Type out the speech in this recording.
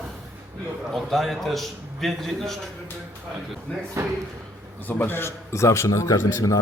Oddaje też, wie, gdzie iść. Zobacz, zawsze na każdym seminarzu.